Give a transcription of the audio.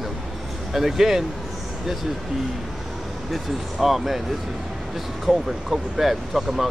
And again, this is oh man, this is COVID bad. We're talking about